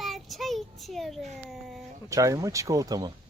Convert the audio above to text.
Ben çay içiyorum. Çay mı, çikolata mı?